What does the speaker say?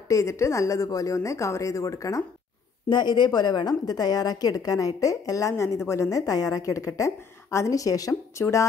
ചെയ്തിട്ട് നല്ലതുപോലെ ഒന്ന് കവർ ചെയ്ത് കൊടുക്കണം. ഇതേപോലെ വേണം ഇത് തയ്യാറാക്കി എടുക്കാനായിട്ട്. എല്ലാം ഞാൻ ഇതുപോലെ ഒന്ന് തയ്യാറാക്കി എടുക്കട്ടെ. അതിനുശേഷം ചൂടാ